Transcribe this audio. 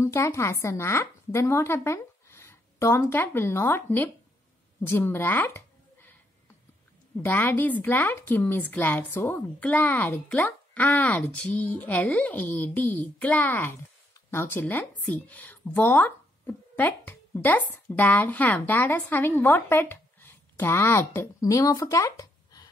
Cat has a nap. Then what happened? Tom Cat will not nip Jim Rat. Dad is glad, Kim is glad. So glad, glad, G-L-A-D, glad. Now children, see. What pet does Dad have? Dad is having what pet? Cat. Name of a cat?